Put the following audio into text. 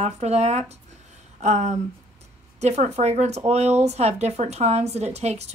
After that, different fragrance oils have different times that it takes to